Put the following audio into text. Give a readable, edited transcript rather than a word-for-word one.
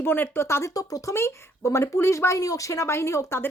জীবনের তো তাদের তো প্রথমেই মানে পুলিশ বাহিনী হোক, সেনাবাহিনী হোক, তাদের।